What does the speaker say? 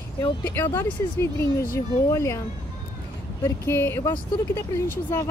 Eu adoro esses vidrinhos de rolha, porque eu gosto de tudo que dá pra gente usar.